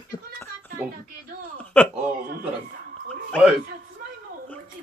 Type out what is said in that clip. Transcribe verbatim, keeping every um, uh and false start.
ああ、そうだ。はい。